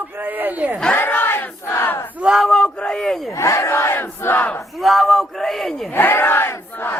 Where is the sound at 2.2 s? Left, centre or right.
Centre.